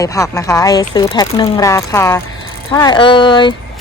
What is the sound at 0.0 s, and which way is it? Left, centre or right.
Speech, centre.